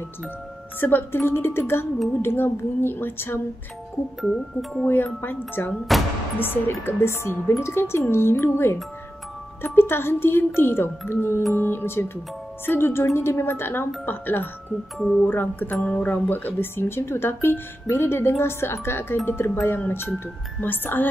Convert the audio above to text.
Lagi. Sebab telinga dia terganggu dengan bunyi macam kuku, kuku yang panjang diseret dekat besi. Benda tu kan macam ngilu kan. Tapi tak henti-henti tau bunyi macam tu. Sejujurnya dia memang tak nampak lah kuku orang ke tangan orang buat kat besi macam tu. Tapi bila dia dengar, seakan-akan dia terbayang macam tu. Masalah.